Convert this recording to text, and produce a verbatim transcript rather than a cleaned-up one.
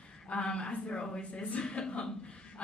um, as there always is. um,